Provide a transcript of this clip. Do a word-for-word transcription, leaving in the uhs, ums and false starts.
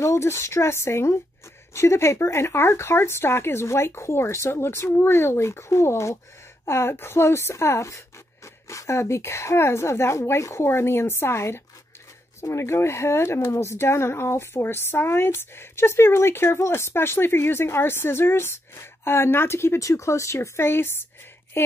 Little distressing to the paper, and our cardstock is white core, so it looks really cool uh, close up uh, because of that white core on the inside. So I'm going to go ahead, I'm almost done on all four sides. Just be really careful, especially if you're using our scissors, uh, not to keep it too close to your face.